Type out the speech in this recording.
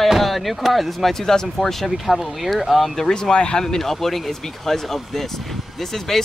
My new car. This is my 2004 Chevy Cavalier. The reason why I haven't been uploading is because of this. This is basically